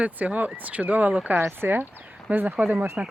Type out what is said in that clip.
Цього чудова локація. Ми знаходимося на